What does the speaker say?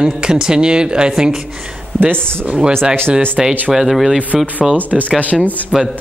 Continued, I think this was actually the stage where the really fruitful discussions, but